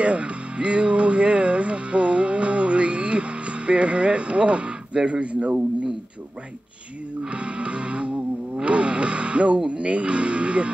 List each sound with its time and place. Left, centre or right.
0.0 s music: right
7.2 s music: right